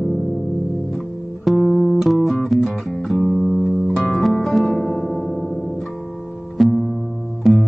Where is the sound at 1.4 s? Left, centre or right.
Centre.